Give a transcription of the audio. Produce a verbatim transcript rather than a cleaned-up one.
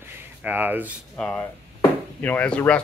as, uh, you know, as the rest.